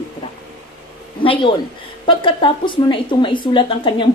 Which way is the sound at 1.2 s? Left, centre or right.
Left.